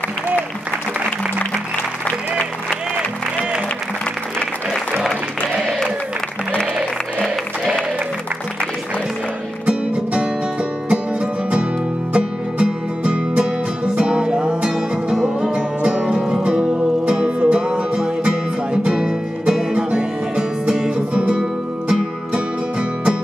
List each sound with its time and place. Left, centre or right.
2.0 s music: left
10.9 s music: centre